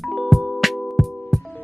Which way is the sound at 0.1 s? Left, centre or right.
Centre.